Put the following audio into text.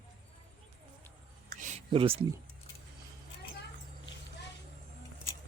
रुसली.